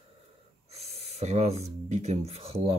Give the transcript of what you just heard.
С разбитым в хлам.